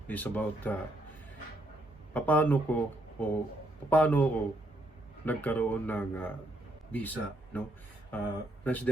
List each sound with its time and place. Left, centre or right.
0.1 s speech: centre
2.1 s speech: centre